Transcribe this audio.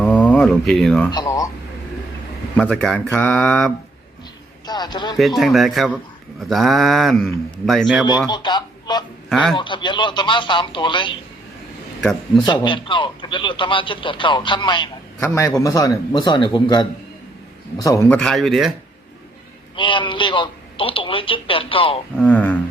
อ๋อ หลวงพี่นี่เนาะ ฮัลโหล นมัสการครับ จ้า เจริญ เป็นจังไดครับ อาจารย์ ได้แน่บ่ บ่กลับรถ ฮะ ออกทะเบียนรถอาตมาสามตัวเลย กับมื้อเช้าผม 789 ทะเบียนรถอาตมา 789 คันใหม่น่ะ คันใหม่ผมเมื่อเช้าเนี่ย ผมก็ทายอยู่เด้ แม่น เลขออกตรงๆ เลย 789